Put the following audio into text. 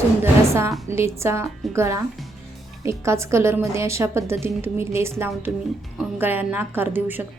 सुंदर असा लेसचा गळा एकाच कलरमध्ये अशा पद्धतीने तुम्ही लेस लावून तुम्ही गळ्यांना आकार देऊ शकता.